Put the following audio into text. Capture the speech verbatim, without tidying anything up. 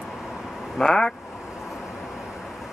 Mark.